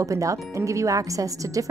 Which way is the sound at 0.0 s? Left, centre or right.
Right.